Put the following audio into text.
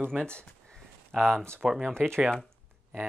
Movement. Support me on Patreon.